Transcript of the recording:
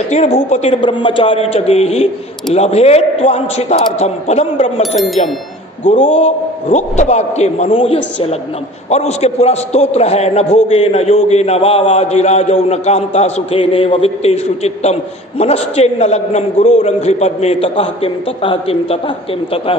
यतिर्भूपतिर्ब्रह्मचारी च गेही लभेत्वांछितार्थम पदम ब्रह्म संयम गुरु रुक्त वाक्य मनोयस्य लग्नम। और उसके पूरा स्तोत्र है, न भोगे न योगे न वावाजी राजौ न कांता सुखे नेव वित्तेषु चित्तम मनश्चेन्न लग्नम गुरोरंघ्रि पद्मे ततः किम ततः किम ततः किम ततः।